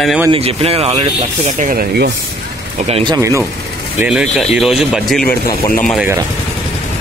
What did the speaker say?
నేనేమో నీకు చెప్పినా కదా ఆల్రెడీ ఫ్లక్స్ కట్టే కదా. ఇగో ఒక నిమిషం విను, నేను ఈరోజు బజ్జీలు పెడుతున్నా కొండమ్మ దగ్గర.